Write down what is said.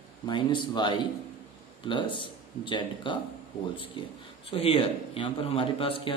Minus y plus z का whole square. So here यहाँ पर हमारे पास क्या